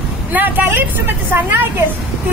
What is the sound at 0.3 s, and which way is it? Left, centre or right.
Speech, right.